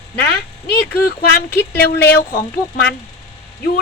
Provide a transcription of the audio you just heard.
นะ นี่คือความคิดเร็วๆของพวกมัน อยู่